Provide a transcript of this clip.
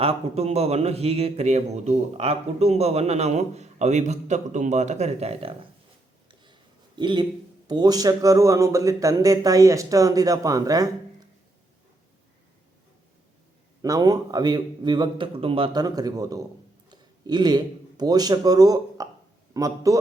ಆ ಕುಟುಂಬವನ್ನು ಹೀಗೆ ಕರೆಯಬಹುದು. ಆ ಕುಟುಂಬವನ್ನು ನಾವು ಅವಿಭಕ್ತ ಕುಟುಂಬ ಅಂತ ಕರಿತಾ ಇದ್ದೇವೆ. ಇಲ್ಲಿ ಪೋಷಕರು ಅನ್ನೋ ಬದಲಿ ತಂದೆ ತಾಯಿ ಅಷ್ಟ ಅಂದಿದಪ್ಪ ಅಂದರೆ ನಾವು ವಿಭಕ್ತ ಕುಟುಂಬ ಅಂತಲೂ ಕರಿಬೋದು. ಇಲ್ಲಿ ಪೋಷಕರು ಮತ್ತು.